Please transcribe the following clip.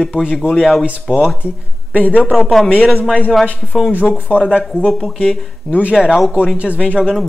Depois de golear o Sport, perdeu para o Palmeiras, mas eu acho que foi um jogo fora da curva, porque no geral o Corinthians vem jogando.